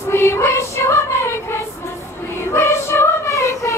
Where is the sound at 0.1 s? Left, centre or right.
Left.